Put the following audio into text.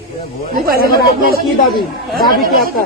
মোবাইলের আপনার কি দাবি? দাবি কি আপনার?